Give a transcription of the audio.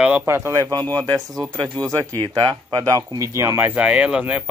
Ela para tá levando uma dessas outras duas aqui, tá? Para dar uma comidinha a mais a elas, né?